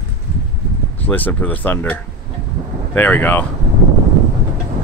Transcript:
Let's listen for the thunder. There we go.